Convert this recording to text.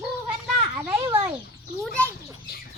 แพนด้าได้เว้ย หมูเด้ง